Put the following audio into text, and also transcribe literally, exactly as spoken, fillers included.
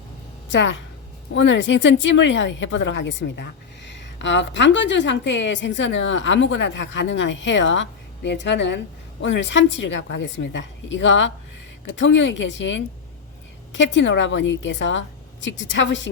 자, 오늘 생선찜을 해보도록 하겠습니다. 어, 반건조 상태의 생선은 아무거나 다 가능해요. 네, 저는 오늘 삼치를 갖고 하겠습니다. 이거 그 통영에 계신 캡틴 오라버니께서 직접 잡으신.